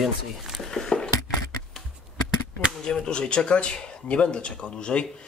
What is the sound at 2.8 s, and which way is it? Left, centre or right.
Speech, centre.